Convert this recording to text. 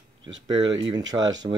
Just barely even tries to move.